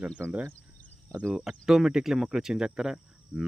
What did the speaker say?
ಅಂತಂದರೆ ಅದು ಆಟೋಮೆಟಿಕ್ಲಿ ಮಕ್ಕಳು ಚೇಂಜ್ ಆಗ್ತಾರೆ.